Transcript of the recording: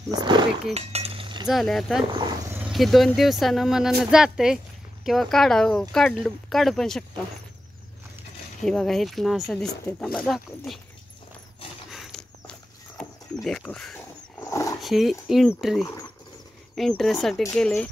मस्तपैकी झालं आता. ही 2 दिवसानं मनानं जाते किंवा काढू पण शकतो. हे बघा, इथनं असं दिसते, थांबा दाखवते. देखो, ही एंट्रीसाठी केले.